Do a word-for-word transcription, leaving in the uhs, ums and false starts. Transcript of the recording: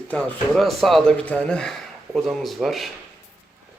Sonra sağda bir tane odamız var.